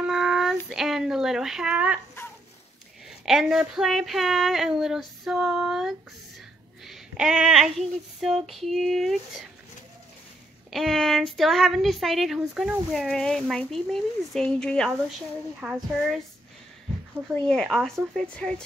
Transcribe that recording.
And the little hat. And the play pad and little socks. And I think it's so cute. And still haven't decided who's gonna wear it. It might be maybe Zadri, although she already has hers. Hopefully it also fits her.